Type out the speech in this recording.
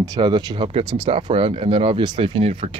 That should help get some staff around. And then obviously if you need it for